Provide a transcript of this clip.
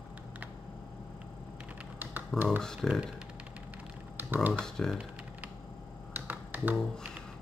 Roasted, roasted, wolf.